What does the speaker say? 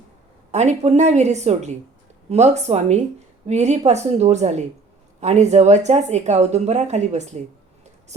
आणि पुन्हा विहिरीत सोडली. मग स्वामी विहिरीपासून दूर झाले आणि जवळच्याच एका औदुंबराखाली बसले.